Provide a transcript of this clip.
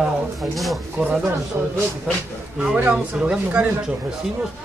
Algunos corralones, sobre todo, que están erogando muchos residuos.